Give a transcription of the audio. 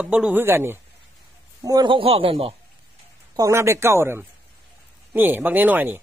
บ่รู้คือกันนี่ ม่วนของคอกนั่นบ่ คอกนับได้เก้านั่น นี่ บักน้อยๆ นี่